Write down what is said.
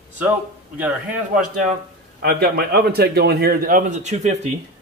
So we got our hands washed down. I've got my OvenTech going here. The oven's at 250.